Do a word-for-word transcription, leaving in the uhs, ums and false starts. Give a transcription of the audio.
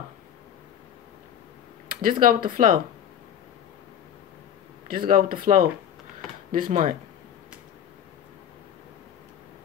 Just go with the flow. Just go with the flow this month.